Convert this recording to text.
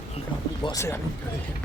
આપણી બસે આવી ગઈ.